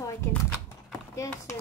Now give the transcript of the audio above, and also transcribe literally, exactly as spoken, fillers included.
So I can, this.